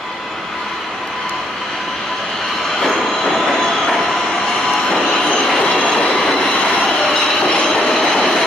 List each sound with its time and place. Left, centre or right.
2.8 s train: centre
4.8 s vehicle: centre
5.6 s train: left
6.1 s train: centre